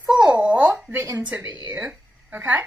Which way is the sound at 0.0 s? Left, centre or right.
Centre.